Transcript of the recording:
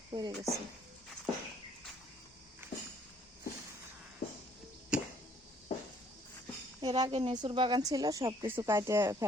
পড়ে গেছে। এর আগে নেচুর বাগান ছিল, সবকিছু কাটে।